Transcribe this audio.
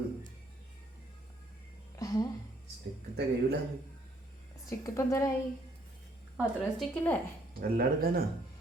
Stick തികയൂല. Stick ഇപ്പം എന്തോരായി? അത്രയും സ്റ്റിക്കില്ലേ? എല്ലാം എടുക്കാനാ.